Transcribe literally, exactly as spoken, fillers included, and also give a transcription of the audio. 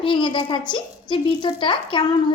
ভেঙে দেখাচ্ছি যে ভিতরটা কেমন।